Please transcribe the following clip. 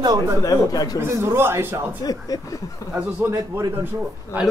Und dann einfach gleich bis ins Rohr einschaut. Also so nett war ich dann schon. Hallo.